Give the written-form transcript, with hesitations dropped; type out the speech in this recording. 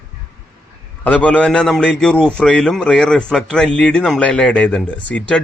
അതുപോലെ തന്നെ നമ്മളിലേക്ക് റൂഫ് റെയിലും rear reflector LED നമ്മളതിൽ ആഡ് ചെയ്തിട്ടുണ്ട്. സീറ്റ്.